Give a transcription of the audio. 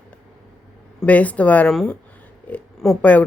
బేస్తవారము 31.